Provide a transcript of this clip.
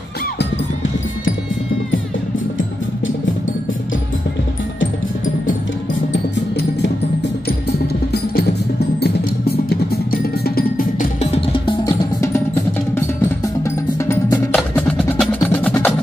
(no speech)